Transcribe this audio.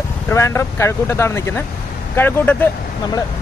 ട്രിവാൻഡ്രം കഴക്കൂട്ടത്താണ് നിൽക്കുന്നത്. കഴക്കൂട്ടത്ത് നമ്മൾ